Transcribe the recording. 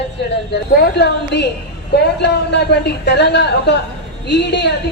చేయడం జరిగింది. కోర్టులో ఉంది. కోర్టులో ఉన్నటువంటి తెలంగాణ ఒక ఈడీ.